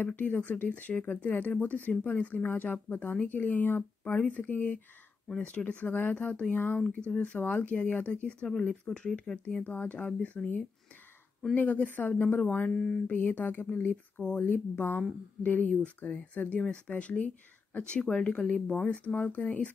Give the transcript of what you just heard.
Celebrities अक्सर tips share करते रहते हैं, बहुत ही सिंपल है, इसलिए मैं आज आपको बताने के लिए यहाँ पढ़ भी सकेंगे। उन्होंने स्टेटस लगाया था तो यहाँ उनकी तरफ से सवाल किया गया था किस तरह अपने लिप्स को ट्रीट करती हैं, तो आज आप भी सुनिए। उन्होंने कहा कि सब नंबर 1 पे ये था कि अपने लिप्स को lip balm daily use करें, सर्दियों में स्पेशली अच्छी क्वालिटी का लिप बाम इस्तेमाल करें। इस